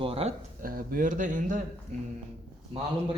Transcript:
Iborat. Bu yerda endi ma'lum bir.